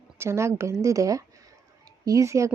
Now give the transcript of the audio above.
ಚೆನ್ನಾಗಿ ಬೆಂದಿದೆ, ಈಸಿಯಾಗಿ.